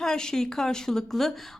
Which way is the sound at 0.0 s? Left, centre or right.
Centre.